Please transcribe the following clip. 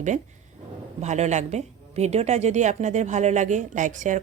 ভালো লাগবে। ভিডিওটা যদি আপনাদের ভালো লাগে, লাইক, শেয়ার।